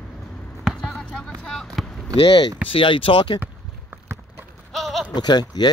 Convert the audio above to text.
Yeah, see how you talking? Okay, yeah.